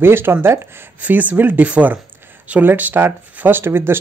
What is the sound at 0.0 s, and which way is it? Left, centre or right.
Speech, right.